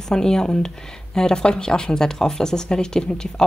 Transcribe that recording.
Von ihr und da freue ich mich auch schon sehr drauf. Das werde ich definitiv auch.